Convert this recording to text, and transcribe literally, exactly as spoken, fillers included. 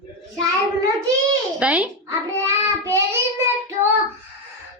સાહેબ નથી. તઈ? આપણે આ પહેરીને તો.